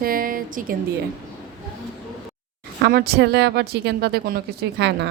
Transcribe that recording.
Chicken দিয়ে। আমার ছেলে আবার চিকেন বাদে কোনো কিছুই খায় না।